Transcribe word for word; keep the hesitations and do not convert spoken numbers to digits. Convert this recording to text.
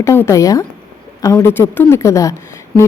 అవుతాయా? ఆవిడ చెప్తుంది కదా, నీ.